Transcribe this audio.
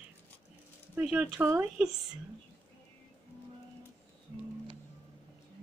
Where's your toys?